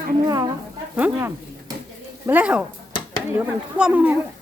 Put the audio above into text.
มาแล้ว เหลือมันท่วม